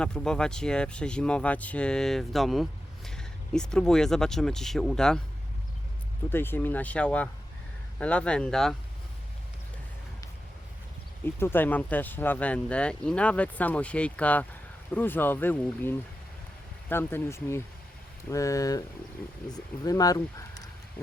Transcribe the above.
Próbować je przezimować w domu. I spróbuję, zobaczymy, czy się uda. Tutaj się mi nasiała lawenda. I tutaj mam też lawendę i nawet samosiejka różowy łubin. Tamten już mi wymarł.